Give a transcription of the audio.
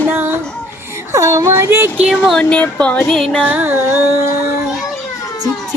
না, আমারে কি মনে পড়ে না? চিঠি।